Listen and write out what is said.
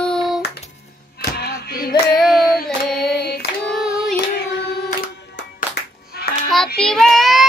Happy birthday to you. Happy birthday.